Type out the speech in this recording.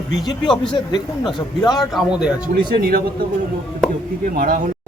BJP অফিসে দেখুন না, সব বিরাট আমোদে আছে। পুলিশের নিরাপত্তা রক্ষীকে মারা হলো।